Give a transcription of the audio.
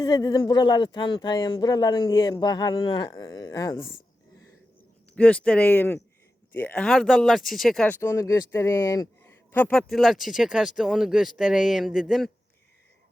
Size dedim buraları tanıtayım, buraların baharını göstereyim. Hardallar çiçek açtı, onu göstereyim. Papatyalar çiçek açtı, onu göstereyim dedim.